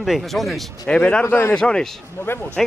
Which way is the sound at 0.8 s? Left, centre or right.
Centre.